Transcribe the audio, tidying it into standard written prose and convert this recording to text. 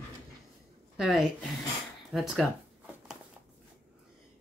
All right, let's go.